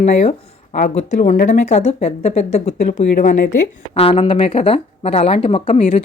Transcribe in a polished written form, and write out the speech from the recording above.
ఉన్నాయో ఆ గుత్తులు ఉండడమే కాదు, పెద్ద పెద్ద గుత్తులు పూయడం అనేది ఆనందమే కదా. మరి అలాంటి మొక్క మీరు.